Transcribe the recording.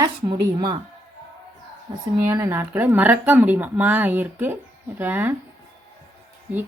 முடியுமா? பசுமையான நாட்களை மறக்க முடியுமா? மா இருக்கு, ர.